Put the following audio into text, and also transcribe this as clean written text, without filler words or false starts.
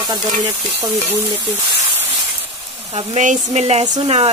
कर 2 मिनट इसको भी भून लेती हूँ। अब मैं इसमें लहसुन और